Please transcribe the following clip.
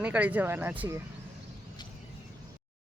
નીકળી જવાના છીએ.